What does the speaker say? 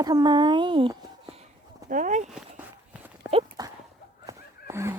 ทำไม เอ้ย อึ๊บ